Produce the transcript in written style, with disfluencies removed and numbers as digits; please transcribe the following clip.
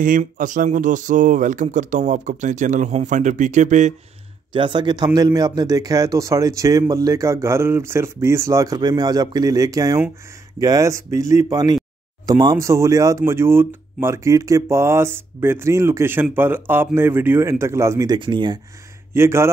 अस्सलाम वालेकुम दोस्तों, welcome करता हूँ आपको अपने channel home finder PK पे। जैसा कि थंबनेल में आपने देखा है तो 6.5 मरले का घर सिर्फ 20 लाख रुपए में आज आपके लिए लेके आया हूँ। गैस, बिजली, पानी तमाम सहूलियात मौजूद, मार्केट के पास बेहतरीन लोकेशन पर। आपने वीडियो एंड तक लाजमी देखनी है। ये घर।